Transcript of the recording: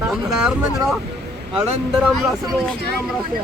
വേറൊന്നല്ലടാ, അവിടെ എന്തൊരു അമ്രാസ്.